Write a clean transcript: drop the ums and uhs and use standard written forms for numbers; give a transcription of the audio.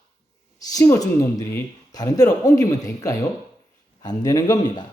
심어준 놈들이 다른 데로 옮기면 될까요? 안 되는 겁니다.